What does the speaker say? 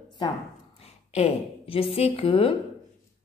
Ça. Et je sais que.